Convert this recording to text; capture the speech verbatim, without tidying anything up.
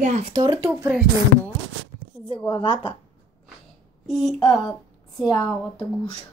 Сега, второто упражнение за главата и а, цялата гуша.